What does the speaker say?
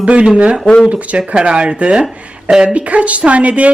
Bölümü oldukça karardı. Birkaç tane de